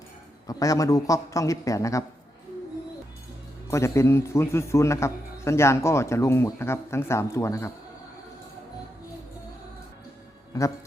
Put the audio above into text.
ต่อไปครับมาดูclock ช่องที่ 8 นะครับ ก็จะเป็น 000 นะครับ สัญญาณก็จะลงหมดนะครับ ทั้ง 3 ตัวนะครับ นะครับ